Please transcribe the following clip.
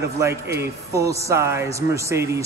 Of like a full-size Mercedes.